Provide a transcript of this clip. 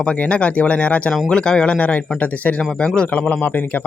கேட்பாங்க, என்ன கார்த்தி எவ்வளோ நேரம் ஆச்சு, நான் உங்களுக்காக எவ்வளோ நேரம் வெயிட் பண்ணுறது, சரி நம்ம பெங்களூர் கிளம்பலாமா அப்படின்னு கேட்பாங்க.